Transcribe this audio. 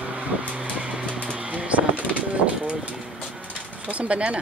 Here's something good for you. Show some banana.